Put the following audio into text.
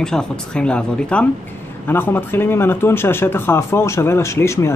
שאנחנו צריכים לעבוד איתם. אנחנו מתחילים עם הנתון שהשטח האפור שווה לשליש.